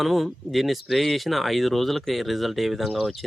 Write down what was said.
మనము దీన్ని స్ప్రే చేసిన 5 రోజులకి రిజల్ట్ ఏ విధంగా వచ్చింది.